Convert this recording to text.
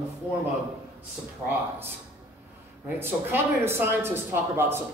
The form of surprise, right? So cognitive scientists talk about surprise.